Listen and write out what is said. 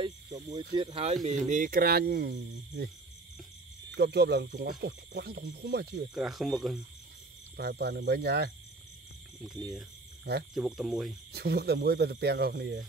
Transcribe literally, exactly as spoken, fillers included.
ជាប់មួយទៀតហើយ មេមេក្រាញ់នេះជាប់ជាប់ឡើងចង្វាក់ចុះក្រាញ់ធំធំមកជា ក្រាស់ខ្មុក ប្រហែលប៉ានឹងវិញហ៎ គ្នា ហ៎ ជាមុខតែមួយ ជាមុខតែមួយទៅពាំងខុសគ្នា។